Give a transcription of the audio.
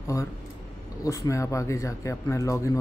और उसमें आप आगे जाके अपना लॉगिन।